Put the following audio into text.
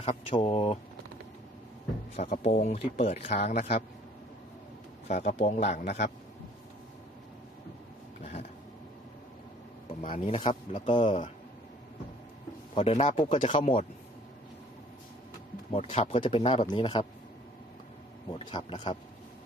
ครับโชว์ ฝากระโปรงที่เปิดค้างนะครับ ฝากระโปรงหลังนะครับ นะฮะ ประมาณนี้นะครับ แล้วก็ พอเดินหน้าปุ๊บก็จะเข้าโหมดขับก็จะเป็นหน้าแบบนี้นะครับ โหมดขับนะครับ